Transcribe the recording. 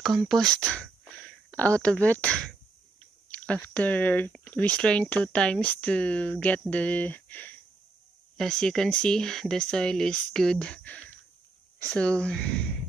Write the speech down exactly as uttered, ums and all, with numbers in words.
Compost out of it after we strained two times to get the, as you can see, the soil is good. So.